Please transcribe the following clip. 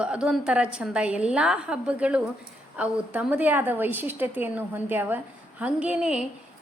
ಅದೊಂಥರ ಚಂದ. ಎಲ್ಲ ಹಬ್ಬಗಳು ಅವು ತಮ್ಮದೇ ಆದ ವೈಶಿಷ್ಟ್ಯತೆಯನ್ನು ಹೊಂದ್ಯಾವ. ಹಾಗೇನೆ.